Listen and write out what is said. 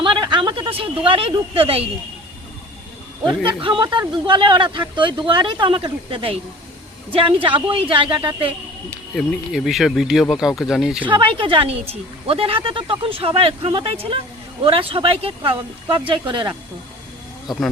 আমাকে তো সেই দুয়ারেই ঢুকতে দেয়নি। ওদের ক্ষমতার বলে ওরা থাকতো, ওই দুয়ারেই তো আমাকে ঢুকতে দেয়নি যে আমি যাবো এই জায়গাটাতে। এমনি এ বিষয়ে বিডিও বা কাউকে জানিয়েছিলেন? সবাইকে জানিয়েছি। ওদের হাতে তো তখন সবাই ক্ষমতাই ছিল, ওরা সবাইকে কবজায় করে রাখতো। আপনার?